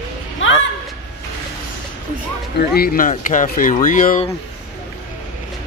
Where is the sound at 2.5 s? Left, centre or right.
Left.